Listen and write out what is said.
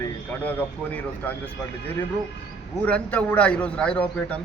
కండువా కప్పుకొని ఈరోజు కాంగ్రెస్ పార్టీ చేరిండ్రు. ఊరంతా కూడా ఈరోజు రాయరావుపేట.